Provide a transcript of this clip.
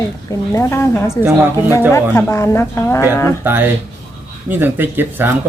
เป็นแนวทางหาซื้อสลากกินแบ่งรัฐบาลนะคะ แปดมันตาย มีตั้งแต่73